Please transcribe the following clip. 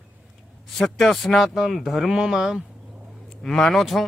સત્ય સનાતન ધર્મમાં માનો છો.